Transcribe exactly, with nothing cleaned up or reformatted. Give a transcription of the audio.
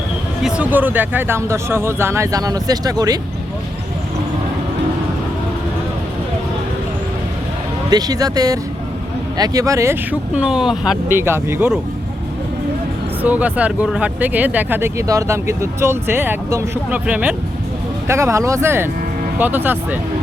কিছু গরু দেখায়, দাম দর সহ জানায়, জানানোর চেষ্টা করি। দেশি জাতের একেবারে শুকনো হাড্ডি গাভী গরু চৌগাছার গরুর হাট থেকে দেখা দেখি দরদাম কিন্তু চলছে, একদম শুকনো ফ্রেমের। কাকা ভালো আছেন? কত চাচ্ছে?